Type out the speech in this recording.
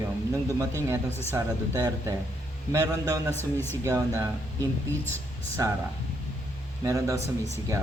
Nung dumating etong si Sara Duterte, meron daw na sumisigaw na "Impeach Sara." Meron daw sumisigaw.